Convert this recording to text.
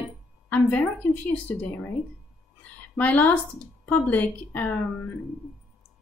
I'm very confused today, right? My last public